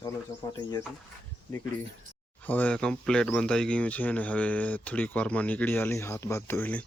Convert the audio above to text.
ચાલો, ચપાટ અહીંયાથી નીકળી. હવે કમ્પ્લેટ બંધાઈ ગયું છે અને હવે થોડીક વારમાં નીકળી આલી, હાથ બાથ ધોઈ લી.